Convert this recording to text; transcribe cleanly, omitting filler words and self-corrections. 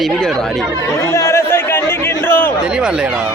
Video அடி. அரசை கண்டிக்கின்றோம். தெளிவா இல்லையடா.